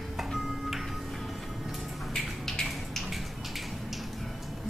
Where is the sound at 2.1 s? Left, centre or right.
Centre.